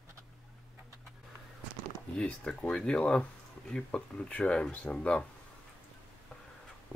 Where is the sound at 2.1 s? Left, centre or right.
Centre.